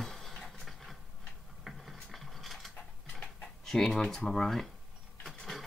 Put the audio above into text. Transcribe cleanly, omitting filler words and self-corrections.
Shooting one to my right.